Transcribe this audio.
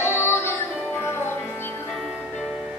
Whole new world with you.